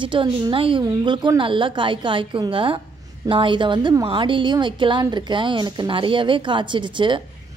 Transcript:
வச்சிட்டு வந்தீங்கன்னா உங்களுக்கும் நல்லா காய் காய்க்குங்க. நான் இதை வந்து மாடியிலையும் வைக்கலான் இருக்கேன். எனக்கு நிறையவே காய்ச்சிடுச்சு.